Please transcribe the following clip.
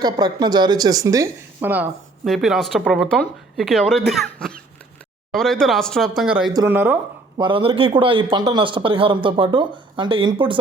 ప్రకటన జారీ చేసింది మన ఏపీ రాష్ట్ర ప్రభుత్వం. ఇక ఎవరైతే రాష్ట్ర వ్యాప్తంగా రైతులు ఉన్నారో వారందరికీ కూడా ఈ పంట నష్టపరిహారంతో పాటు అంటే ఇన్పుట్.